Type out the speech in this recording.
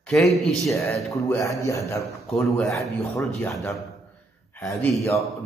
كاين اشاعات، كل واحد يهدر، كل واحد يخرج يهدر. هذه هي.